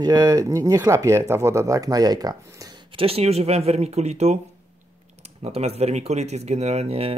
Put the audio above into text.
Nie chlapie ta woda, tak, na jajka. Wcześniej używałem wermikulitu, natomiast wermikulit jest generalnie